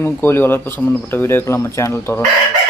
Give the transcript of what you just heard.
கோழி வளர்ப்பு சம்மந்தப்பட்ட வீடியோக்கள் நம்ம சேனல் தொடர்ந்து.